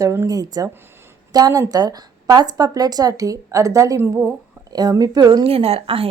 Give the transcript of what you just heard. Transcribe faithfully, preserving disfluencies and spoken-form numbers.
तळून घ्यायचं. त्यानंतर पाच पापलेटसाठी अर्धा लिंबू मी पिळून घेणार आहे.